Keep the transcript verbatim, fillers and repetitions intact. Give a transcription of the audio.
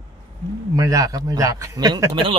ไม่ยากครับไม่ยาก ทำไมต้องทำไมต้อง